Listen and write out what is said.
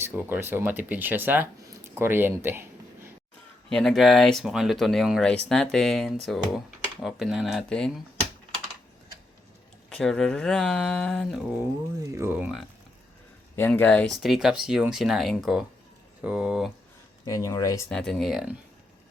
Cooker. So, matipid siya sa kuryente. Yan na guys, mukhang luto na yung rice natin. So, open na natin. Chararan! Uy, oo nga. Yan guys, 3 cups yung sinaing ko. So, yan yung rice natin ngayon.